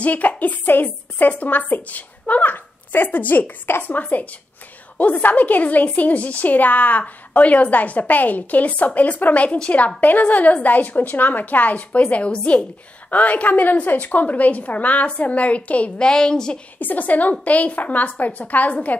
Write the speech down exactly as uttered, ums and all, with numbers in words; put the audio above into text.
Dica e seis, sexto macete. Vamos lá. Sexta dica, esquece o macete. Use, sabe aqueles lencinhos de tirar oleosidade da pele? Que eles, só, eles prometem tirar apenas a oleosidade e continuar a maquiagem? Pois é, use ele. Ai, Camila, não sei onde compro, vende em farmácia, Mary Kay vende. E se você não tem farmácia perto da sua casa, não quer